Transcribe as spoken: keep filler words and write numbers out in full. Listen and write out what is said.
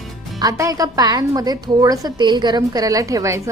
आता एका पॅनमध्ये थोडंसं तेल गरम करायला ठेवायचं.